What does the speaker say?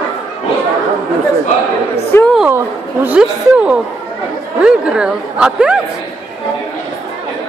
Все, уже все. Выиграл. Опять?